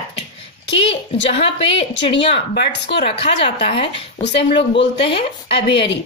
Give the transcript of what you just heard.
कि जहां पे चिड़िया बर्ड्स को रखा जाता है उसे हम लोग बोलते हैं एवियरी।